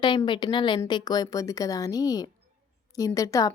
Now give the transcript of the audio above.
Time పెట్టినా length ఎక్కువైపోద్ది కదా అని ఇంతటితో.